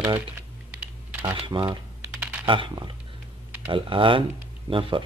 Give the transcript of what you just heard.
أحمر أحمر. الآن